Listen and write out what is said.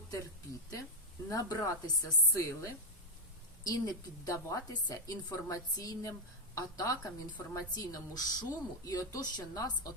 Терпіти, набратися сили і не піддаватися інформаційним атакам, інформаційному шуму і ото, що нас.